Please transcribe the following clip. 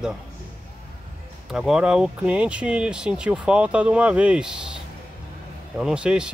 Agora o cliente sentiu falta de uma vez. Eu não sei se